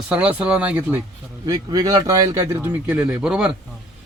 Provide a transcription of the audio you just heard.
सरळ सरळ नाही घेतलंय, वेगळा ट्रायल काहीतरी तुम्ही केलेलं आहे, बरोबर? हा.